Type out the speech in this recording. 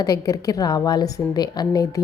దగ్గరికి రావాల్సిందే అనే.